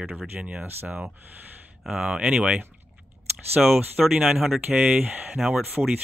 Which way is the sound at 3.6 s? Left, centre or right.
Centre.